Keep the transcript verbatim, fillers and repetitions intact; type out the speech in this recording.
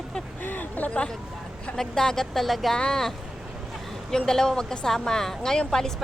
Halata. Nagdagat talaga. Yung dalawa magkasama. Ngayon, palis.